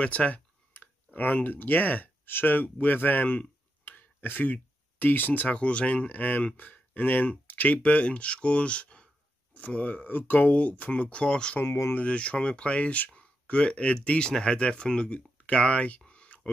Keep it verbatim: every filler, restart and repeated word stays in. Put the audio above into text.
Twitter. And yeah, so with um, a few decent tackles in, um, and then Jake Burton scores for a goal from a cross from one of the Tranmere players. Great, a decent header from the guy.